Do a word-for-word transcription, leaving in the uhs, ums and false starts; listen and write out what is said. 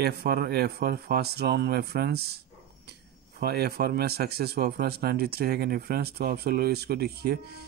F R F R first round में friends, F R में success हुआ friends, ninety three second friends. तो आप सब लोग इसको देखिए।